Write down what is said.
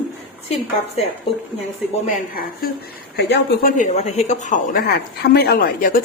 ชิมปั๊บแซ่บปุ๊บหยังสิบ่แม่นค่ะ คือถ้าเย้าเป็นคนที่แบบว่าถ้าเฮ็ดกับข้าวนะคะ ถ้าไม่อร่อยเย้าก็